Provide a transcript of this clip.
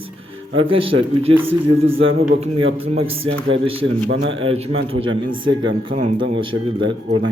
Arkadaşlar, ücretsiz yıldızname bakımı yaptırmak isteyen kardeşlerim bana Ercüment Hocam Instagram kanalından ulaşabilirler. Oradan.